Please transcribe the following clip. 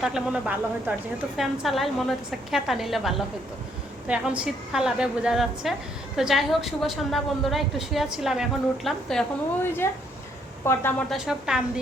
থাকলে মনে হয় ভালো হতো, আর যেহেতু ফ্যান চালাই মনে হইতেছে খেতা নিলে ভালো হতো। তো এখন শীত ফালাবে বোঝা যাচ্ছে। তো যাই হোক, শুভ সন্ধ্যা বন্ধুরা, একটু শুয়েছিলাম, এখন উঠলাম। তো এখন ওই যে পর্দা মর্দা সব টান দিয়ে।